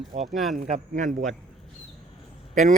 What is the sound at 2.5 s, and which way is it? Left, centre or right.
Speech, right.